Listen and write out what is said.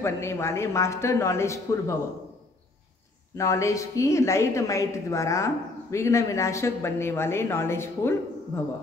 बनने वाले master knowledgeful भव। नॉलेज की लाइट माइट द्वारा विघ्न विनाशक बनने वाले नॉलेजफुल भव।